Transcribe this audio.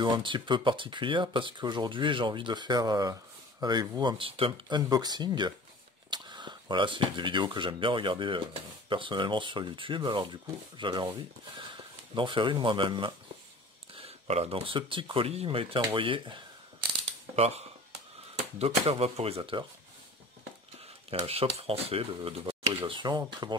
Un petit peu particulière parce qu'aujourd'hui j'ai envie de faire avec vous un petit unboxing. Voilà, c'est des vidéos que j'aime bien regarder personnellement sur YouTube, alors du coup j'avais envie d'en faire une moi-même. Voilà, donc ce petit colis m'a été envoyé par Docteur Vaporisateur, qui est un shop français de vaporisation, très bon.